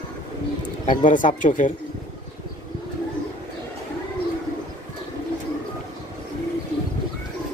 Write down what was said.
একবারে সাপ চোখের।